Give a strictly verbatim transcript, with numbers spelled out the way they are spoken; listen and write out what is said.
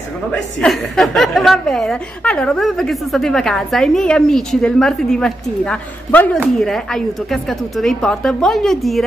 Secondo me sì. Va bene. Allora, proprio perché sono stata in vacanza, ai miei amici del martedì mattina voglio dire, aiuto, casca tutto dei port, voglio dire